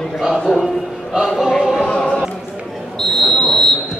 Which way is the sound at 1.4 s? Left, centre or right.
Centre.